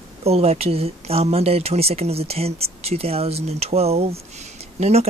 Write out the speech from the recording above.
All the way up to Monday the 22nd of the 10th, 2012. And they're not